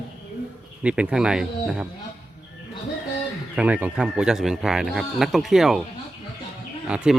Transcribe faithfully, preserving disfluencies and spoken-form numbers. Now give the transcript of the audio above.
นี่เป็นข้างในนะครับ ข้างในของถ้ำปู่เจ้าสมิงพรายนะครับ นักท่องเที่ยว อ่าที่